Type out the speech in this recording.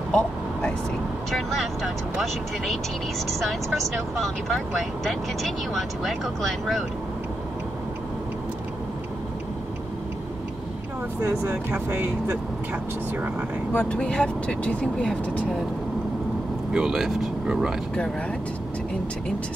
Oh, I see. Turn left onto Washington 18 East signs for Snoqualmie Parkway, then continue onto Echo Glen Road. You know if there's a cafe that catches your eye. What do we have to? Do you think we have to turn? Go left or right? Go right into.